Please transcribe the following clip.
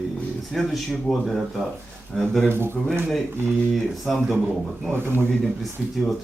И следующие годы это Дары Буковины и сам Добробут. Ну, это мы видим перспектива.